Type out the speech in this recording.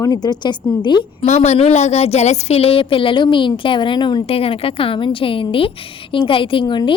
నిద్ర వచ్చేస్తుంది. మా మనులాగా జలస్ ఫీల్ అయ్యే పిల్లలు మీ ఇంట్లో ఎవరైనా ఉంటే కనుక కామెంట్ చేయండి. ఇంకా అయితే ఇంకోండి.